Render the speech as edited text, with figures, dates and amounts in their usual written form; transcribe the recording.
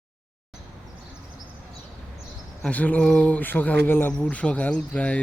আসলে সকালবেলা, ভোর সকাল প্রায়।